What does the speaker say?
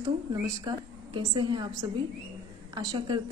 तो नमस्कार, कैसे हैं आप सभी? आशा करते।